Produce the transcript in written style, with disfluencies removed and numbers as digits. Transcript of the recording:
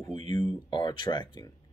Who you are attracting.